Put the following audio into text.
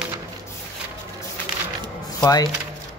5.